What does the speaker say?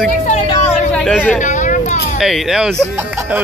$600 right there. Does it? Hey, that was.